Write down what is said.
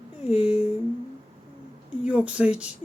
Yoksa hiç.